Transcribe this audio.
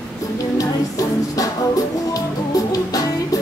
Take it nice and slow.